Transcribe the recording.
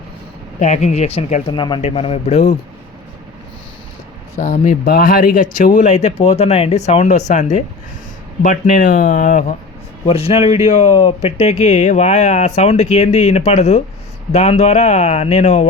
Packing సెక్షన్కి వెళ్తున్నామండి మనం ఇప్పుడు. స్వామి భారీగా చెవులు అయితే పోతున్నాయండి, సౌండ్ వస్తుంది. బట్ నేను ఒరిజినల్ వీడియో పెట్టేకి ఆ సౌండ్కి ఏంది వినపడదు. దాని ద్వారా నేను.